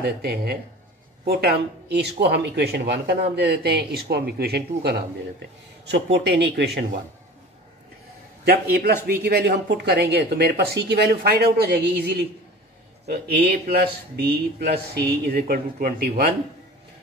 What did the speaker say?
देते हैं, पुट हम इसको हम इक्वेशन 1 का नाम दे देते हैं, इसको हम इक्वेशन 2 का नाम दे देते हैं। So put in equation 1। जब a plus B की वैल्यू हम पुट करेंगे तो मेरे पास c की value find out हो जाएगी इजीली। तो a plus b plus c is equal to 21।